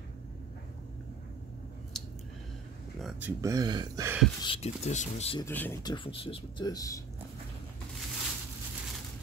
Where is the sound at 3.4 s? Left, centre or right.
Centre.